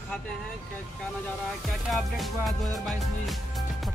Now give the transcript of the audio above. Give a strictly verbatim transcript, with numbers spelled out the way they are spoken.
दिखाते हैं क्या क्या नज़ारा है, क्या क्या अपडेट हुआ है दो हज़ार बाईस में।